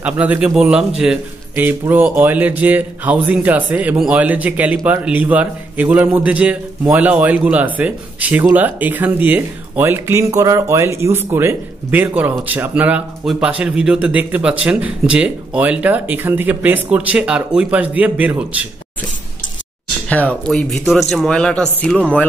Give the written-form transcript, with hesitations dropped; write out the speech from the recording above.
আপনাদেরকে বললাম যে এই পুরো অয়েলের যে হাউজিংটা আছে এবং অয়েলের যে ক্যালিপার, লিভার, এগুলোর মধ্যে যে ময়লা অয়েলগুলো আছে সেগুলা এখান দিয়ে অয়েল ক্লিন করার অয়েল ইউজ করে বের করা হচ্ছে। আপনারা ওই পাশের ভিডিওতে দেখতে পাচ্ছেন যে অয়েলটা এখান থেকে প্রেস করছে আর ওই পাশ দিয়ে বের হচ্ছে। হ্যাঁ, ওই ভিতরের যে ময়লাটা ছিল, ময়লা।